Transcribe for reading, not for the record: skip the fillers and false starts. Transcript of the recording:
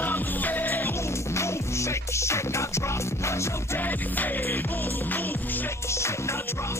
Move, move, shake, shake, now drop. What your daddy said. Move, move, shake, shake, now drop.